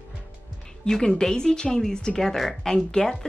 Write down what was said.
You can daisy chain these together and get the